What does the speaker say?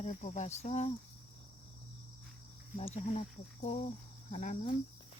를 뽑아서 마저 하나 뽑고 하나는.